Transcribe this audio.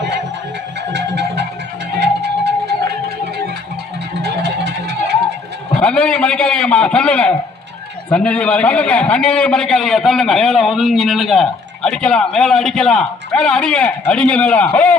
சன்னதியை மறைக்காதீங்கம்மா, சொல்லுங்க. சன்னதியை சொல்லுங்க, சன்னதியை மறைக்காதீங்க, சொல்லுங்க. மேல ஒதுங்கி நில்லுங்க. அடிக்கலாம், மேல அடிக்கலாம், மேல அடிங்க, அடிங்க மேல.